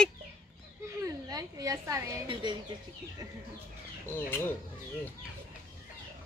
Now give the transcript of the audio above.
Like, ya saben. El dedito chiquito.